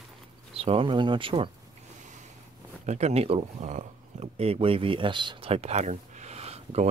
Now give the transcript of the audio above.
So I'm really not sure. But got a neat little wavy S type pattern going.